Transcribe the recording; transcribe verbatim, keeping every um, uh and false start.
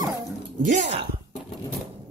Yeah.